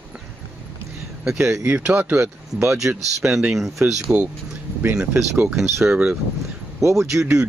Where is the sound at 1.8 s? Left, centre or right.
Centre.